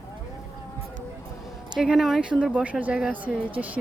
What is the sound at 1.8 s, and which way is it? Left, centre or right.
Speech, centre.